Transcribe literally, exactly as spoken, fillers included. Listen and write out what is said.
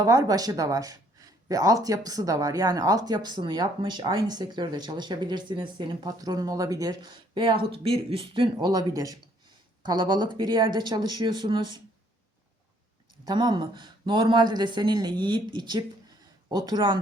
Var, başı da var. Ve altyapısı da var. Yani altyapısını yapmış, aynı sektörde çalışabilirsiniz. Senin patronun olabilir veyahut bir üstün olabilir. Kalabalık bir yerde çalışıyorsunuz. Tamam mı? Normalde de seninle yiyip içip oturan